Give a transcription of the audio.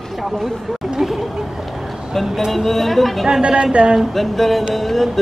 小猴子。噔噔噔噔噔噔噔噔噔噔噔。